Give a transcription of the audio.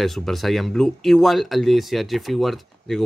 De Super Saiyan Blue igual al de SH Figuarts de.